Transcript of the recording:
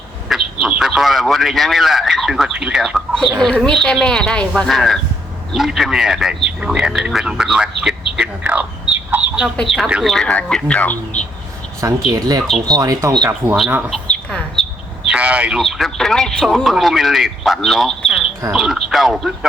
แต่พอแล้วบ่ได้หยังนี่ล่ะ งวดที่แล้ว มีแต่แม่ได้บ่ค่ะ เออ มีแต่แม่ได้ มีแต่แม่ได้ เพิ่นมัก 779 เราไปกลับหัว เดี๋ยวไปหา 79 สังเกตเลขของพ่อนี่ต้องกลับหัวเนาะ ค่ะ ใช่ลูก แต่เป็นในสูตรมันบ่แม่นเลขฝันเนาะ ค่ะ ครับ เก้าคือเก